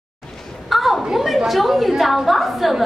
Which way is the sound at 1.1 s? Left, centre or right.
Centre.